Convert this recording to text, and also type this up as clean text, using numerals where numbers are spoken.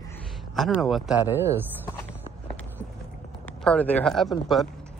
I don't know what that is. Part of their heaven, but